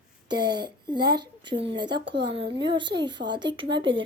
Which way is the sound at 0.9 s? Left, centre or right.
Centre.